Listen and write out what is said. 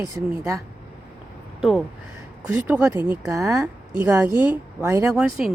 있습니다. 또 90도가 되니까 이 각이 y라고 할 수